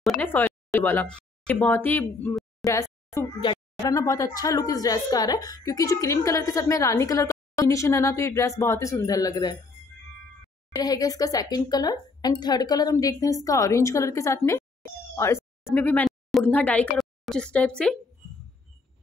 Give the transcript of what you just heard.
फर वाला। ये बहुत ही ड्रेस ना बहुत अच्छा लुक इस ड्रेस का आ रहा है, क्योंकि जो क्रीम कलर के साथ में रानी कलर का कॉम्बिनेशन है ना, तो ये ड्रेस बहुत ही सुंदर लग रहा है। रहेगा इसका second colour and third colour हम देखते हैं इसका ऑरेंज कलर के साथ में, और इसमें भी मैंने ओढ़ना डाई कर इस टाइप से।